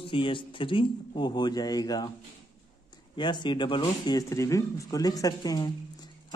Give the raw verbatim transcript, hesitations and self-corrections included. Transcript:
C H three O हो जाएगा, या C double O C H three भी उसको लिख सकते हैं।